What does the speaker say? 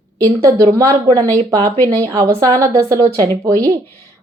ఇంత దుర్మార్గుడనై పాపినై అవసాన దశలో చనిపోయి.